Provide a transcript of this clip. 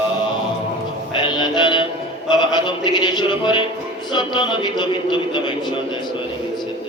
আল্লাহ তাআলা বাবা আদম থেকে নিয়ে শুরু করে যত নবী তবি তবি তবি।